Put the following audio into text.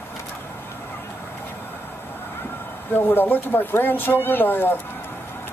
You know, when I look at my grandchildren, I